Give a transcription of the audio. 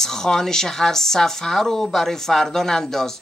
خوانش هر صفحه رو برای فردا ننداز.